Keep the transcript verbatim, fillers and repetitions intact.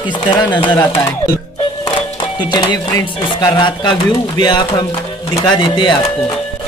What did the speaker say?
किस तरह नजर आता है। तो चलिए फ्रेंड्स, इसका रात का व्यू भी आप हम दिखा देते हैं आपको।